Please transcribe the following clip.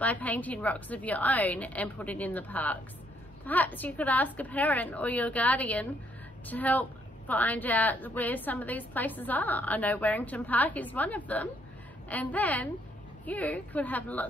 By painting rocks of your own and putting in the parks. Perhaps you could ask a parent or your guardian to help find out where some of these places are. I know Werrington Park is one of them. And then you could have lots